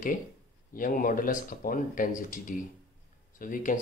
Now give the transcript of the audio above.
K Young modulus upon density D. So we can